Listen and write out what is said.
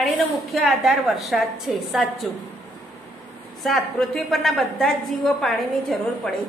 પાણીનો મુખ્ય આધાર વરસાદ છે. સાચું. 7. પૃથ્વી પરના બધા જ જીવો પાણીની જરૂર પડે.